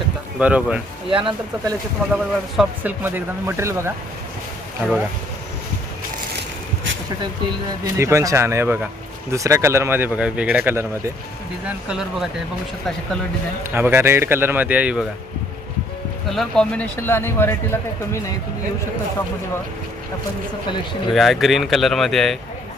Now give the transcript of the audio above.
शकता. यानंतरचं कलेक्शन तुम्हाला बघा, सॉफ्ट सिल्कमध्ये एकदम मटेरियल बघा. हा बघा. अशा टाईपचे. ही पण छान आहे बघा. दुसऱ्या कलरमध्ये बघा, वेगळ्या कलरमध्ये. डिझाईन, कलर बघा, ते बघू शकता असे कलर डिझाईन. हा बघा, रेड कलरमध्ये आहे ही बघा. कलर कॉम्बिनेशनला आणि व्हरायटीला काही कमी नाही. तुम्ही येऊ शकता शॉपमध्ये बघा, त्या पद्धतीचं कलेक्शन. बघा, ग्रीन कलरमध्ये आहे.